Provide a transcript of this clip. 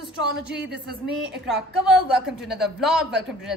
Astrology. This is me, Iqra Kanwal. Welcome to another vlog. Welcome to another